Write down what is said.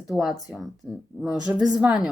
Sytuacjom, może wyzwaniom.